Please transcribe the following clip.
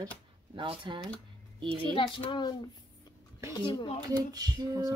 Meltan, Eevee. See, that's not on Pikachu.